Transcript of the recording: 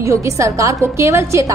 योगी सरकार को केवल चेतावनी।